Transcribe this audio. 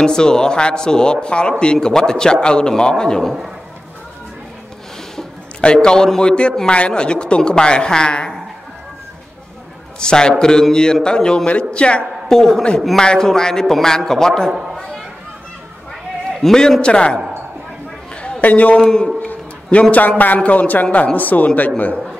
សួរហេតុសួរផល ទាញកវត្តចាក់ឪត្មងញោម។ ហើយកូនមួយទៀត ម៉ែនោះអាយុខ្ទង់ក្បែរ50 សែបគ្រឿងញៀនទៅញោម មែនចាក់ពោះនេះ ម៉ែខ្លួនឯងនេះប្រមាណកវត្តហើយ មានច្រើនហើយញោម។ ញោមចង់បានកូនចឹងដែរ មកសួរបន្តិចមើល។